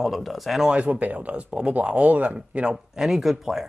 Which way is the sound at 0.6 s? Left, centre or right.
Right.